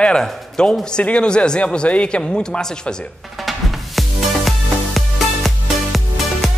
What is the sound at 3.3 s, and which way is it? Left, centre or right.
Music, centre.